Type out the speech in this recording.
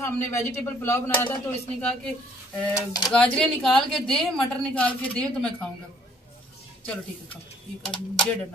हमने वेजिटेबल पुलाव बनाया था, तो इसने कहा कि गाजरें निकाल के दे, मटर निकाल के दे तो मैं खाऊंगा। चलो ठीक है, खाओ। ये डेढ़।